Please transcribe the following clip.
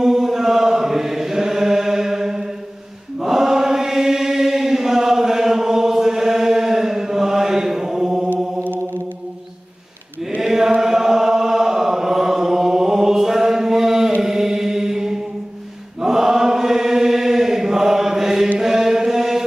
Da Malvin, ma rozenn, mai. Me a gar ma rozenn. Malvin, malvin.